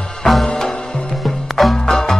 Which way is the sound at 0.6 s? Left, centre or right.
Left.